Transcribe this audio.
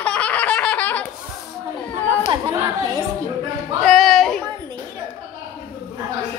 Tava fazendo uma pesca. Ei. Maneira.